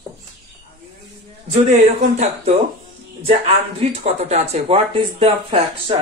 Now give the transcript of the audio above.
যদি এরকম থাকতো যে আনরিড কতটা আছে, what is the fraction.